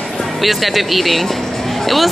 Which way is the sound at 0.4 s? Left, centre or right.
Centre.